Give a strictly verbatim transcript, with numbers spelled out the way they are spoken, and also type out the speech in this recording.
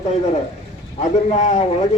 ಇದ್ದಾರೆ. ಅದನ್ನ ಒಳಗೆ.